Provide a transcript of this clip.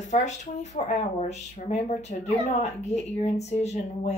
The first 24 hours, remember to do not get your incision wet.